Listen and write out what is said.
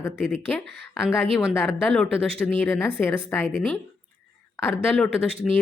ಆಗುತ್ತೆ ಇದಕ್ಕೆ. ಹಂಗಾಗಿ ಒಂದು ಅರ್ಧ ಲೋಟದಷ್ಟು ನೀರನ್ನು ಸೇರಿಸ್ತಾ ಇದ್ದೀನಿ. ಅರ್ಧ ಲೋಟದಷ್ಟು ನೀರು.